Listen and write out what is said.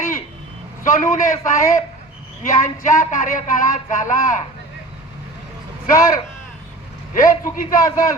सोनुने साहेब यांच्या कार्यकाळात झाला. जर हे चुकीचं असेल.